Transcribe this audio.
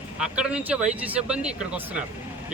అక్కడ నుంచే వైద్య సిబ్బంది ఇక్కడికి వస్తున్నారు.